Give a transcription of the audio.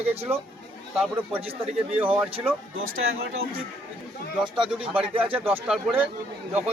গেছিল, তারপরে 25 তারিখে বিয়ে হওয়ার ছিল। 10টা 11টা অবধি। 10টা দুটি বাড়িতে আছে, 10টার পরে যখন।